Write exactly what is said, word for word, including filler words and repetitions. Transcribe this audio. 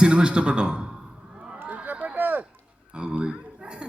Cinema ഇഷ്ടപ്പെട്ടോ? അത് മതി.